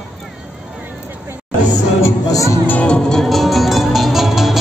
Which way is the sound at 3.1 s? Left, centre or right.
Centre.